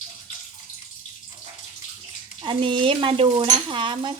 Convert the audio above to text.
อันนี้มาดูนะคะเมื่อ